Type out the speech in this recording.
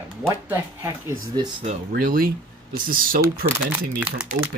What the heck is this, though? Really? This is so preventing me from opening.